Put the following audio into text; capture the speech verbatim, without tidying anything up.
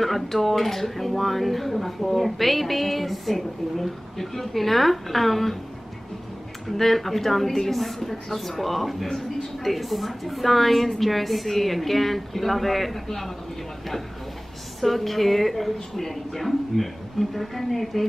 Adult and one for babies, you know. Um, and then I've done this as well, this design jersey again, love it, so cute.